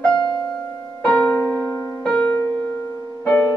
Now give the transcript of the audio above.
(no speech)